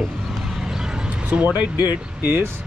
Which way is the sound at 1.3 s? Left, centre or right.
Right.